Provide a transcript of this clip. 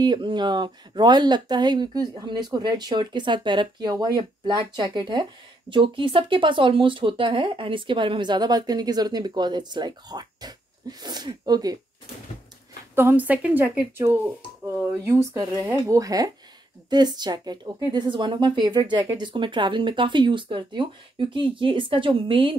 Royal लगता है क्योंकि हमने इसको रेड शर्ट के साथ पेयरअप किया हुआ है। ये ब्लैक जैकेट है जो कि सबके पास ऑलमोस्ट होता है एंड इसके बारे में हमें ज़्यादा बात करने की ज़रूरत नहीं because it's like hot. Okay, तो हम सेकंड जैकेट जो यूज़ कर रहे हैं वो है this jacket. Okay, this is one of my favourite jacket जिसको मैं ट्रैवलिंग में काफ़ी यूज़ करती हूँ क्योंकि ये इसका जो मेन